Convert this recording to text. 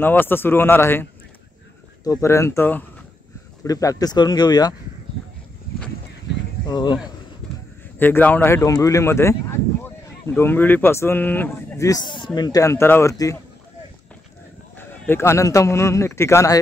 9 वाजता सुरू होणार आहे, तोपर्यंत थोडी प्रॅक्टिस करून घेऊया. हे ग्राउंड आहे डोंबिवलीमध्ये. डोंबिवलीपासून 20 मिनिटे अंतरावरती एक अनंत म्हणून एक ठिकाण आहे.